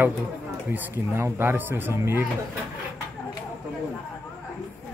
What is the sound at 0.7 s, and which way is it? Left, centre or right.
Speech, right.